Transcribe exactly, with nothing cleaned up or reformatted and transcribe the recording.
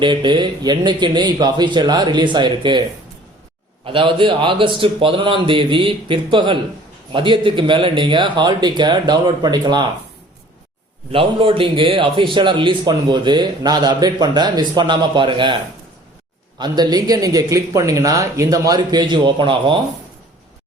Date என்னைக்குன்னு இப்போ அஃபிஷியலாக release ஆயிருக்கு. அதாவது ஆகஸ்ட் பதினொன்றாம் தேதி பிற்பகல் மதியத்துக்கு மேலே நீங்கள் hall ticket download பண்ணிக்கலாம். டவுன்லோட் லிங்கு அஃபிஷியலாக ரிலீஸ் பண்ணும்போது நான் அதை அப்டேட் பண்ணுறேன், மிஸ் பண்ணாமல் பாருங்கள். அந்த லிங்கை நீங்கள் கிளிக் பண்ணீங்கன்னா இந்த மாதிரி பேஜ் ஓப்பன் ஆகும்.